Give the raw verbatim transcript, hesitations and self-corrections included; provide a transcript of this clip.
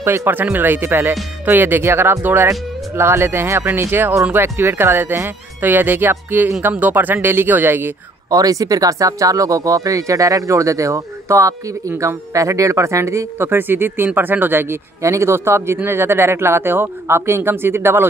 एक परसेंट मिल रही थी पहले, तो ये देखिए अगर आप दो डायरेक्ट लगा लेते हैं अपने नीचे और उनको एक्टिवेट करा देते हैं तो यह देखिए आपकी इनकम दो परसेंट डेली की हो जाएगी। और इसी प्रकार से आप चार लोगों को अपने नीचे डायरेक्ट जोड़ देते हो तो आपकी इनकम पहले डेढ़ परसेंट थी तो फिर सीधी तीन परसेंट हो जाएगी। यानी कि दोस्तों आप जितने ज़्यादा डायरेक्ट लगाते हो आपकी इनकम सीधी डबल हो।